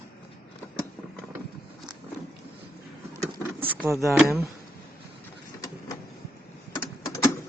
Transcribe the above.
Складаем.